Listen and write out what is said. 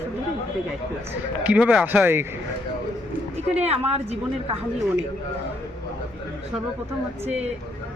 ধরে গ্রুপে গাইড করছি। কিভাবে আসা এই? এখানে আমার জীবনের কাহিনী অনেক। সর্বপ্রথম হচ্ছে